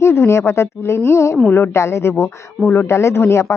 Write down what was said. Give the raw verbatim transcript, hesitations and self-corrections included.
ধনিয়া পাতা তুলে নিয়ে মূলোর ডালে দেবো। মূলোর ডালে ধনিয়া পাতা।